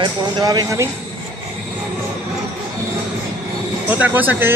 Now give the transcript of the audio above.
Ver por dónde va Benjamín. Otra cosa que